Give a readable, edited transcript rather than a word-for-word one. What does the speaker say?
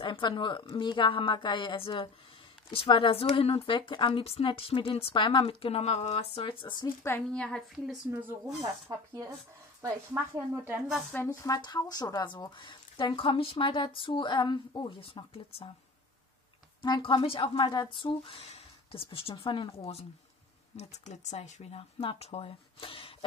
Einfach nur mega hammergeil. Also ich war da so hin und weg. Am liebsten hätte ich mir den zweimal mitgenommen, aber was soll's. Es liegt bei mir halt vieles nur so rum, was Papier ist. Weil ich mache ja nur dann was, wenn ich mal tausche oder so. Dann komme ich mal dazu, oh, hier ist noch Glitzer. Dann komme ich auch mal dazu, das ist bestimmt von den Rosen. Jetzt glitzer ich wieder. Na toll.